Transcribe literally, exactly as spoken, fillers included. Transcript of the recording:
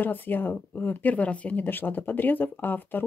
Раз я, первый раз я не дошла до подрезов, а второй